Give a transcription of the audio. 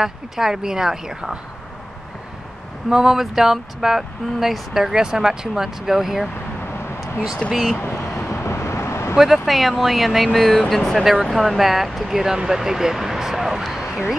You're tired of being out here, huh? Momo was dumped about, they're guessing about 2 months ago here. Used to be with a family and they moved and said they were coming back to get them, but they didn't. So here he